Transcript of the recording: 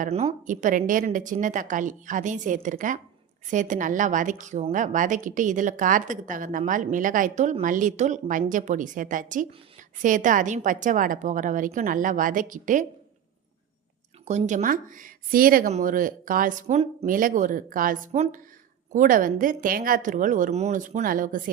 வரணும். இப்போ ரெண்டே ரெண்டு சின்ன தக்காளி அதையும் சேர்த்துருக்கேன். சேர்த்து நல்லா வதக்கிக்கோங்க. வதக்கிட்டு இதில் காரத்துக்கு தகுந்த மாதிரி மிளகாய்த்தூள், மல்லித்தூள், மஞ்சள் பொடி சேர்த்தாச்சு. சேர்த்து அதையும் பச்சை வாடை போகிற வரைக்கும் நல்லா வதக்கிட்டு கொஞ்சமாக சீரகம் ஒரு 1/4 ஸ்பூன், மிளகு ஒரு 1/4 ஸ்பூன், கூட வந்து தேங்காய் துருவல் ஒரு 3 ஸ்பூன் அளவுக்கு.